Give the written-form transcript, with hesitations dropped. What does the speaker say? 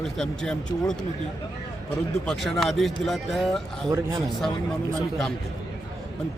आमची आमची ओळख नव्हती, परंतु पक्षानं आदेश दिला त्या शिरसावंत म्हणून आम्ही काम केलं. पण.